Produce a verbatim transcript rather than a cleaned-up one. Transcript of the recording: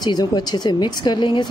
चीज़ों को अच्छे से मिक्स कर लेंगे।